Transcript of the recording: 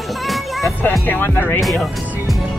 That's what came on the radio.